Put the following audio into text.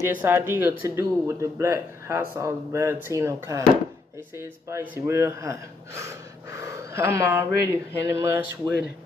This idea to do with the black hot sauce Valentina kind. They say it's spicy, real hot. I'm already in the much with it.